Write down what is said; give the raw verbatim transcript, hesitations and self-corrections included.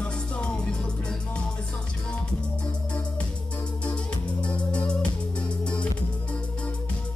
Instant, vivre pleinement mes sentiments.